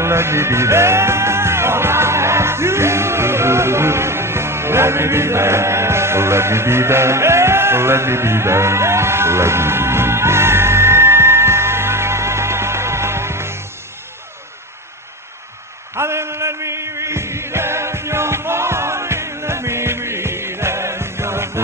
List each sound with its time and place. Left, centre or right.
0.0 s music: right
16.0 s music: right